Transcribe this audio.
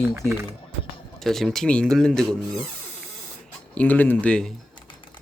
이게 제가 지금 팀이 잉글랜드거든요. 잉글랜드인데.